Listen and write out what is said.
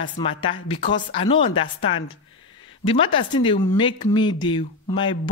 Matter, because I no understand. The matter still dey make me dey my.